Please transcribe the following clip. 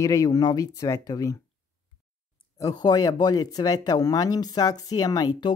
Novi cvetovi. Hoja bolje cveta u manjim saksijama i to.